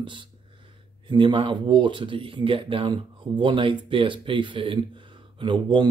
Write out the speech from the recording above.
In the amount of water that you can get down a 1/8 BSP fitting and a 1